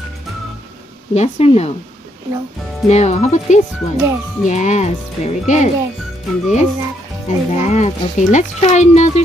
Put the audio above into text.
Yes or no? No. No. How about this one? Yes. Yes. Very good. Yes. And this? And that. And that. Okay, let's try another.